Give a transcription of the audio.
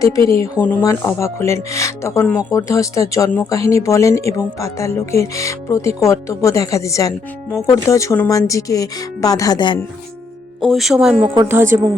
পেরে হনুমান অবাক হলেন। তখন মকরধ্বজ তার জন্মকাহিনী বলেন এবং পাতাল লোকের প্রতি কর্তব্য দেখাতে যান। মকরধ্বজ হনুমানজিকে বাধা দেন। ওই সময় মকরধ্বজ এবং